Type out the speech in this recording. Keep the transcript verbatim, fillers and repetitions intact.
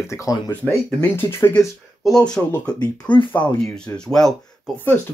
The coin was made, the mintage figures. We'll also look at the proof values as well. But first of